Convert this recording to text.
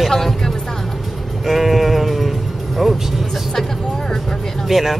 How long ago was that? Oh, jeez. Was it Second War or Vietnam? Vietnam.